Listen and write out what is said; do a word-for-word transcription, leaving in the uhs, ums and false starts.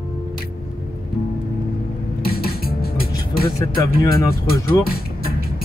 Donc, je ferai cette avenue un autre jour.